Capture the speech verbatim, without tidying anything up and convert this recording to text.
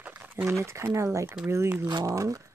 And then it's kind of like really long.